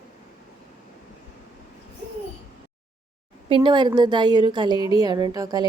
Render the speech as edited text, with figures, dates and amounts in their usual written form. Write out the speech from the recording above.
പിന്നെ വരുന്നത് ഈ ഒരു കലേഡിയാണ് കേട്ടോ.